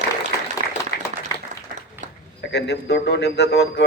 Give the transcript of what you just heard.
ಯಾಕೆ ನಿಮ್ಮ ದುಡ್ಡು ನಿಮ್ದೇ ತಗೊಂಡು.